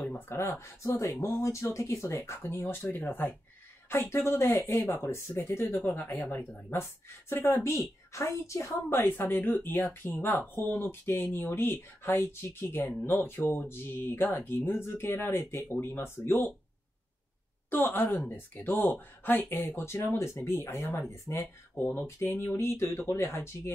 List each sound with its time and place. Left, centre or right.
0.3 s speech: left
7.4 s a woman's voice: left
8.8 s speech: left
17.6 s speech: left